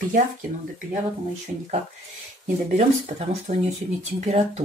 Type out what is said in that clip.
Пиявки, но до пиявок мы еще никак не доберемся, потому что у нее сегодня температура.